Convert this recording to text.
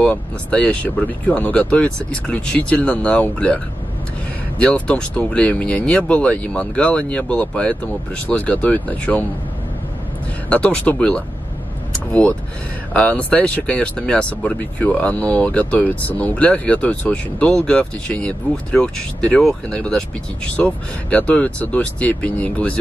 Настоящее барбекю, оно готовится исключительно на углях. Дело в том, что углей у меня не было и мангала не было, поэтому пришлось готовить на том, что было. Вот. А настоящее, конечно, мясо барбекю, оно готовится на углях и готовится очень долго, в течение 2, 3, 4, иногда даже 5 часов. Готовится до степени